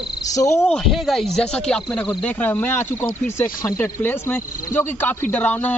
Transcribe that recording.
सो hey guys, जैसा कि आप मेरे को देख रहे हैं, मैं आ चुका हूँ फिर से एक हंटेड प्लेस में, जो कि काफ़ी डरावना है।